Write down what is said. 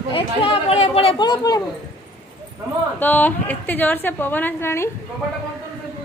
ଏ ଛୁଆ, ପଳେଇ ପଳେଇ ପଳେଇ ପଳେଇ। ତ ଏତେ ଜୋରସେ ପବନ ଆସିଲାଣି।